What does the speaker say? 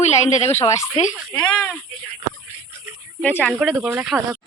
ওই লাইন দিয়ে দেখো সব আসছে। চান করে দুপুরবেলা খাওয়া দাওয়া।